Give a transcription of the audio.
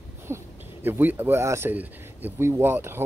If we, well, I say this, if we walked home.